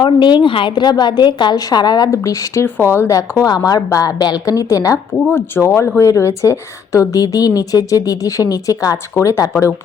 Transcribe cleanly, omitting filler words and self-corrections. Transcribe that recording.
Morning হায়দ্রাবাদে কাল সারা রাত বৃষ্টির ফল দেখো, আমার ব্যালকনিতে না পুরো জল হয়ে রয়েছে। তো দিদি নিচের যে দিদি সে নিচে কাজ করে তারপরে।